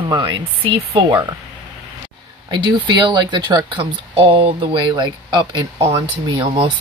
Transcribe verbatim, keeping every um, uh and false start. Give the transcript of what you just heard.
Mine, C four. I do feel like the truck comes all the way like up and onto me almost.